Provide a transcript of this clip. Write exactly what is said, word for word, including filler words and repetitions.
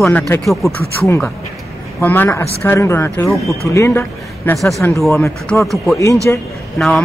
Wanatakiwa kutuchunga, kwa maana askari ndo wanatakiwa kutulinda, na sasa ndio wametutoa, tuko nje na.